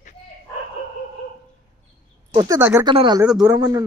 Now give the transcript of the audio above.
వస్తే దగ్గరకన్నా రాలేదు, దూరం.